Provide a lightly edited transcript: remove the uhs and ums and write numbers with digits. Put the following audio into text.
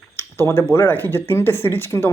তোমাদের বলে রাখি যে তিনটে সিরিজ কিন্তু।